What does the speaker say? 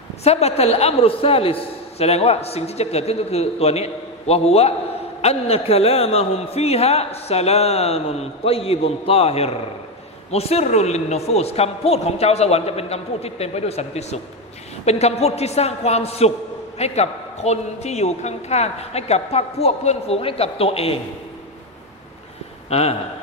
ثبت الأمر الثالث แสดงว่าสิ่งที่จะเกิดขึ้นก็คือตัวนี้وهو أن كلامهم فيها سلام طيب طاهر مسر للنفوس คำพูดของชาวสวรรค์จะเป็นคำพูดที่เต็มไปด้วยสันติสุข เป็นคำพูดที่สร้างความสุขให้กับคนที่อยู่ข้างๆให้กับพรรคพวกเพื่อนฝูงให้กับตัวเอง